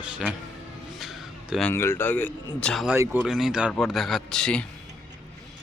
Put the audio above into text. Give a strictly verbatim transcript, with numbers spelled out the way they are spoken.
তো অ্যাঙ্গেলটাকে ঝালাই করে নিই, তারপর দেখাচ্ছি।